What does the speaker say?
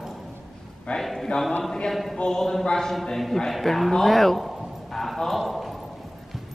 Right? We don't want to get bold and rushing things, right? Half halt, half halt.